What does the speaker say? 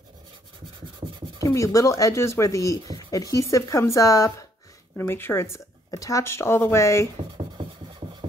Can be little edges where the adhesive comes up. I'm going to make sure it's attached all the way.